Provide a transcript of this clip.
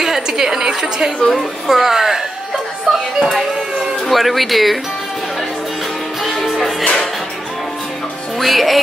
We had to get an extra table for our... What do we do? We ate.